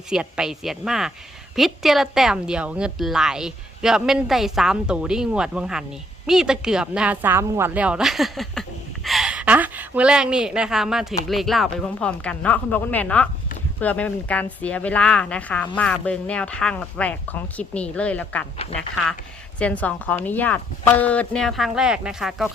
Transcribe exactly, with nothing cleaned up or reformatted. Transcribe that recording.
เสียดไปเสียดมาพิษเทละแต้มเดียวเงิดไหลเกือบแม่นได้สามตัวที่งวดวังหันนี่ มีแต่เกือบนะคะสามงวดแล้วนะ อ่ะมือแรกนี่นะคะ มาถือเลขเล่าไปพร้อมๆกันเนาะคุณบอกคุณแม่เนาะเพื่อไม่เป็นการเสียเวลานะคะ มาเบิงแนวทางแรกของคลิปนี้เลยแล้วกันนะคะเซนสองขออนุญาตเปิดแนวทางแรกนะคะก็